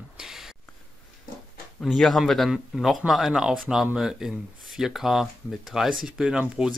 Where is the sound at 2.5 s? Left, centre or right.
Centre.